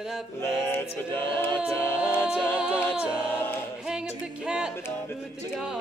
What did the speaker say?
Let's ba da da da da da. Hang up the cat, boot the dog.